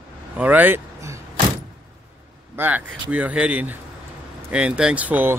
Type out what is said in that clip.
All right, back we are heading, and thanks for